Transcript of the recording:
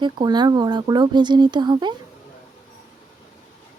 কলার বড়াগুলোও ভেজে নিতে হবে।